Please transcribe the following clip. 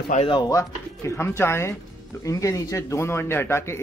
फायदा होगा कि हम चाहें तो इनके नीचे दोनों अंडे हटा के।